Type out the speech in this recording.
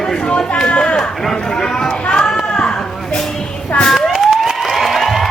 โชว์จ้า5 4 3